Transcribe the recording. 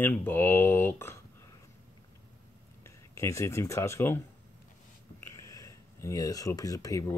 In bulk. Can you say Team Costco? And yeah, this little piece of paper.